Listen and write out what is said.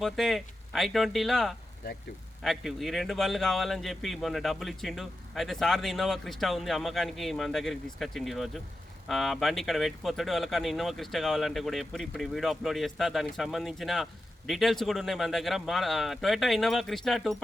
లేకపోతే i20లో active. Active. ఈ రెండు బండ్లు కావాలని చెప్పి మొన్న డబ్బులు ఇచ్చిండు. అయితే సార్ది ఇన్నోవా క్రిస్టా ఉంది అమ్మకానికి, మన దగ్గరికి తీసుకొచ్చిండు ఈరోజు. బండి ఇక్కడ పెట్టిపోతాడు. వాళ్ళకన్నా ఇన్నోవా క్రిస్టా కావాలంటే కూడా ఎప్పుడు ఇప్పుడు ఈ వీడియో అప్లోడ్ చేస్తా. దానికి సంబంధించిన డీటెయిల్స్ కూడా ఉన్నాయి మన దగ్గర. మా టొయోటా ఇన్నోవా క్రిస్టా 2.